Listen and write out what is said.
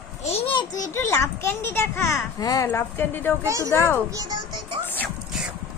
এই নে, তুই একটু লাভ ক্যান্ডি দেখা। হ্যাঁ, লাভ ক্যান্ডিটা ওকে একটু দাও। দাও তো এটা।